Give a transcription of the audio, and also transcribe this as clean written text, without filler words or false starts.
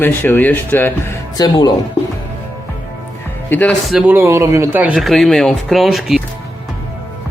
Się jeszcze cebulą. I teraz z cebulą robimy tak, że kroimy ją w krążki.